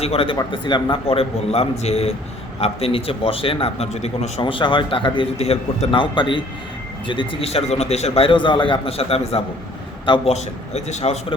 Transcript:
করাতে পারতেছিলাম না। পরে বললাম যে আপনি নিচে বসেন, আপনার যদি কোনো সমস্যা হয়, টাকা দিয়ে যদি হেল্প করতে নাও পারি, যদি চিকিৎসার জন্য দেশের বাইরেও যাওয়া লাগে আপনার সাথে আমি যাব, তাও বসেন। ওই যে সাহস করে।